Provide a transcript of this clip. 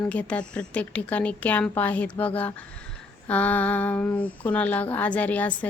घेतात. प्रत्येक ठिकाणी कॅम्प आहेत बघा. कुणाला आजारी असेल.